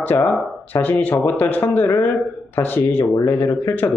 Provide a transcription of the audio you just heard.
각자 자신이 접었던 천들을 다시 이제 원래대로 펼쳐.